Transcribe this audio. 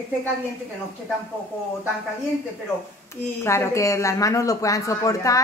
Esté caliente, que no esté tampoco tan caliente, pero... Y claro, que las manos lo puedan soportar.